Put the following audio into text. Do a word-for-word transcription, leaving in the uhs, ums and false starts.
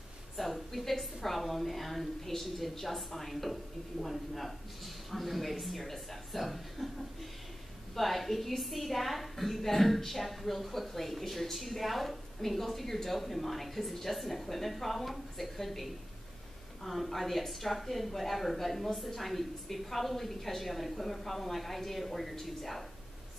So we fixed the problem, and the patient did just fine, if you wanted to know, on their way to Sierra Vista. So, but if you see that, you better check real quickly. Is your tube out? I mean, go through your dope mnemonic, 'cause it's just an equipment problem, 'cause it could be. Um, are they obstructed, whatever, but most of the time it's be probably because you have an equipment problem like I did, or your tube's out.